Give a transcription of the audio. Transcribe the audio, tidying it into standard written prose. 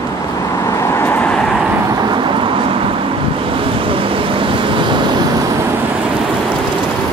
(no speech)